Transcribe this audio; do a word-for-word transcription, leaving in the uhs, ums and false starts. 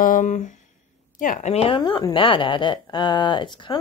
Um, yeah, I mean, I'm not mad at it. Uh, it's kind